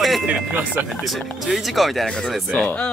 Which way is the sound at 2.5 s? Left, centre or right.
Centre.